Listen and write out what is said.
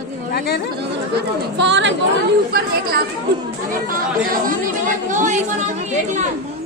क्या कह रहे? फौरन बोली ऊपर 1 लाख। 1 लाख।